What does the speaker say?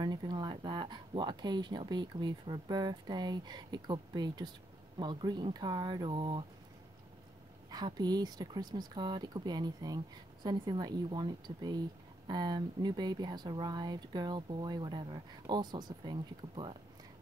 Anything like that. What occasion it'll be. It could be for a birthday, it could be just, well, greeting card or happy Easter Christmas card. It could be anything. It's anything that you want it to be. New baby has arrived, girl, boy, whatever. All sorts of things you could put.